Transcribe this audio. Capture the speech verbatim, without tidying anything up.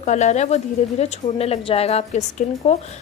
Colour है वो धीरे धीरे छोड़ने लग जाएगा आपके स्किन को।